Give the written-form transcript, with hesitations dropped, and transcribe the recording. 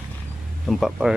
Tempat.